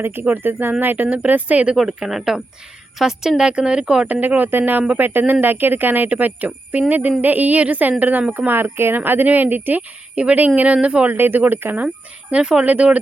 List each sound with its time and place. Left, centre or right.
0.0 s speech: right
1.7 s speech: centre
4.0 s speech: right
10.2 s speech: right
11.1 s speech: right
12.3 s speech: centre
12.6 s speech: right